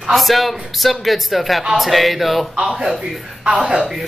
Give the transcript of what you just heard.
Some good stuff happened today, though. I'll help you. I'll help you.